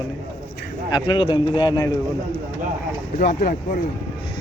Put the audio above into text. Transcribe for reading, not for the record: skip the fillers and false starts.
আপনার কথা আমি নাই লইব না। একটু হাতে রাখ পরে।